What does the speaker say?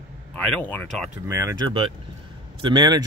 I don't want to talk to the manager, but if the manager